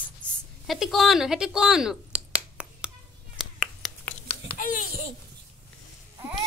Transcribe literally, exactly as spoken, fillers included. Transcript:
ହେତି କଣ, ହେତି କଣ?